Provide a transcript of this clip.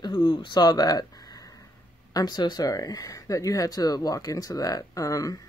Who saw that, I'm so sorry that you had to walk into that.